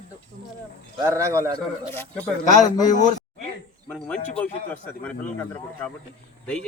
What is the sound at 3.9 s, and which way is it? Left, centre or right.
A man's voice, centre.